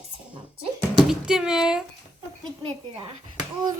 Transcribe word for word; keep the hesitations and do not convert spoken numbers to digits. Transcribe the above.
Bitti mi? Yok, bitmedi daha. Bu.